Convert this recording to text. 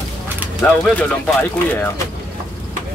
来，有买著200彼几个啊？